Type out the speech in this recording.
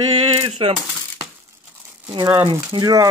Shrimp.